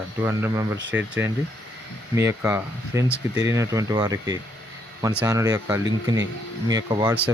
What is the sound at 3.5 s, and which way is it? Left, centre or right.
Speech, centre.